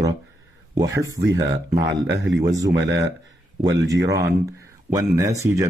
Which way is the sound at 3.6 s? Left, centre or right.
Centre.